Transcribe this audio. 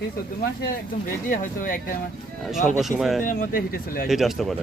14 মাসে একদম রেডি, হয়তো 1-1.5 মাস স্বল্প সময়ে কিছুদিনের মধ্যে হিটে চলে আসবে। হিটে আসতে পারে।